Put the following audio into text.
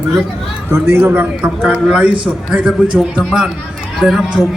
นะครับตอนนี้กำลังทำการไลฟ์สดให้ท่านผู้ชมทางบ้านได้รับชม